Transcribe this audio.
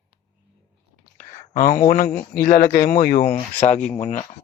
Ang unang ilalagay mo yung saging muna.